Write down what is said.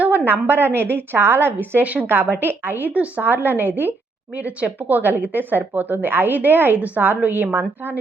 Number అనేది చాలా విశేషం కాబట్టి 5 సార్లు అనేది మీరు చెప్పుకోగలిగితే సరిపోతుంది. 5 సార్లు ఈ మంత్రాన్ని.